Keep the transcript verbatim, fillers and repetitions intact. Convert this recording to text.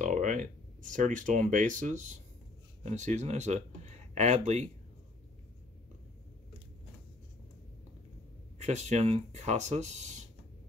All right, thirty stolen bases in the season. There's a Adley, Christian Casas.